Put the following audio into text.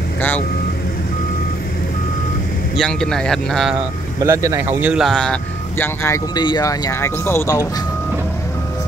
Cao. Dân trên này mình lên trên này hầu như là dân ai cũng đi, nhà ai cũng có ô tô.